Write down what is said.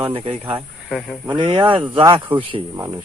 অনেকেই খায়, মানে যা খুশি মানুষ।